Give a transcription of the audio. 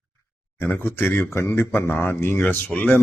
எனக்கும் தெரியும் கண்டிப்பா. நான் நீங்க சொல்ல.